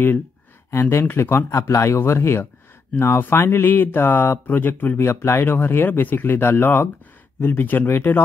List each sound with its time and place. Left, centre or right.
0.7 s speech: left